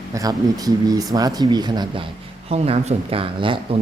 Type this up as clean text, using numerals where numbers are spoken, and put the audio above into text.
นะครับมีทีวีสมาร์ททีวีขนาดใหญ่ ห้องน้ำส่วนกลางและตรง